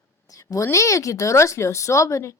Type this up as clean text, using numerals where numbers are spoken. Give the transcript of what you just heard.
Вони, як і дорослі особини,